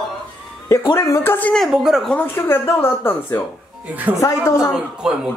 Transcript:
いや、これ昔ね、僕らこの企画やったことあったんですよ。斉藤さん。声も。